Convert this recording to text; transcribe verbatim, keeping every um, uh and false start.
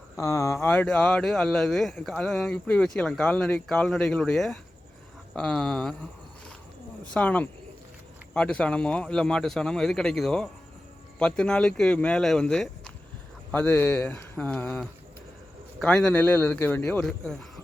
ஆடு ஆடு அல்லது இப்படி வச்சுக்கலாம், கால்நடை கால்நடைகளுடைய சாணம், ஆட்டு சாணமோ இல்லை மாட்டு சாணமோ எது கிடைக்குதோ பத்து நாளுக்கு மேலே வந்து அது காய்ந்த நிலையில் இருக்க வேண்டிய ஒரு.